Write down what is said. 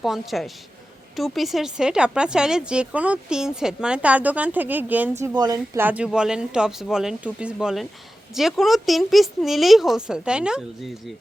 50 two পিসের set. আপনারা চাইলে যে কোনো তিন সেট, মানে তার দোকান থেকে গেঞ্জি বলেন, প্লাজো বলেন, টপস বলেন, টু পিস বলেন, যে কোনো তিন পিস নিলেই হোলসেল, তাই না? জি।